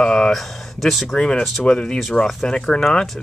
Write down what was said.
disagreement as to whether these are authentic or not.